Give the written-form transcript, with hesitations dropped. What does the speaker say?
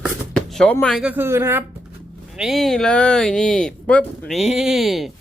โฉมใหม่ก็คือนะครับ นี่เลยนี่ปุ๊บนี่